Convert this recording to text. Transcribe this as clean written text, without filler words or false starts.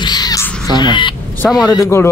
Sama. Sama ada dengkul.